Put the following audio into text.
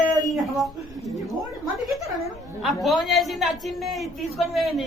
మందికి ఇస్తారా నేను? ఆ ఫోన్ చేసింది, వచ్చింది, తీసుకొని పోయింది.